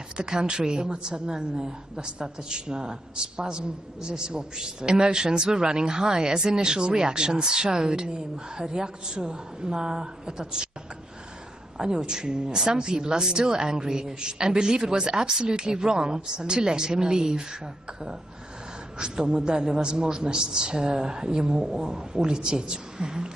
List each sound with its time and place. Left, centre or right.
0.2 s a woman's voice: centre
11.8 s a woman's voice: centre
18.9 s a woman's voice: right